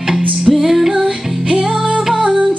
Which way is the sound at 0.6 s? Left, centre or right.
Centre.